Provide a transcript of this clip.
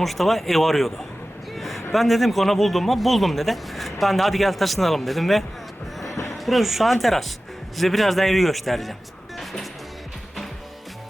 Mustafa ev arıyordu. Ben dedim ki ona buldum mu? Buldum dedi. Ben de hadi gel taşınalım dedim ve burası şu an teras. Size birazdan evi göstereceğim.